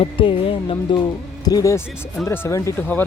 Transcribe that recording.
ಮತ್ತು ನಮ್ಮದು 3 ಡೇಸ್ ಅಂದರೆ 72 ಅವರ್ಸ್.